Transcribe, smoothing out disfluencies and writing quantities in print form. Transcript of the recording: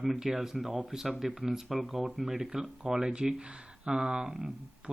Submit చేయాల్సింది office of the principal, government medical college.